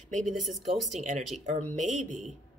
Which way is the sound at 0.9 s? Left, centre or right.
Right.